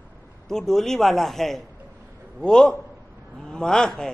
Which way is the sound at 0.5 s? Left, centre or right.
Centre.